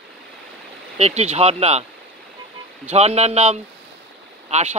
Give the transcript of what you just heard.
একটি ঝর্ণা, ঝর্ণার নাম আশা।